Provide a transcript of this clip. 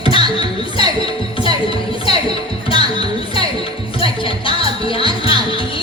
तांदूळ सडू सडू सडू तांदूळ सडू, स्वच्छता अभियान हाती.